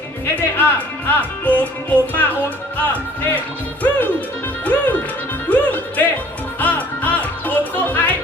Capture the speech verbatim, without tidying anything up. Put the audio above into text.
เอเดอาอาโอมโอมมาโอมอาเอฮู้ ฮู้ฮู้เดอาอาโอมโตไอ